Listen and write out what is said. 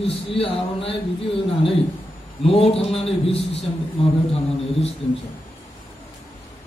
सि आर'नाइ बिदि होनानै न'आव थांनानै भिसि माबायाव थांनानै रेसिडेन्सआव।